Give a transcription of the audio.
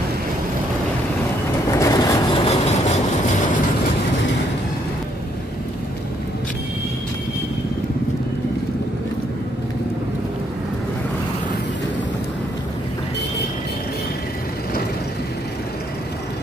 (no speech)